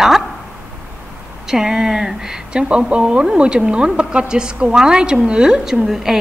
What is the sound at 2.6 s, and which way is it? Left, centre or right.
A woman's voice, right.